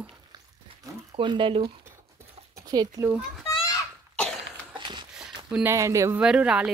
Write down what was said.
కొండలు, చెట్లు ఉన్నాయండి. ఎవ్వరూ రాలేదు.